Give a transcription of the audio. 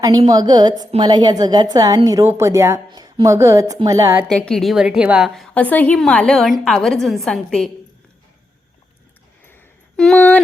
आणि मगच मला ह्या जगाचा निरोप द्या, मगच मला त्या किडीवर ठेवा, असं ही मालण आवर्जून सांगते. मन.